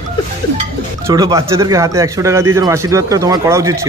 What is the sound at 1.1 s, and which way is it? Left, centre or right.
A man's voice, centre.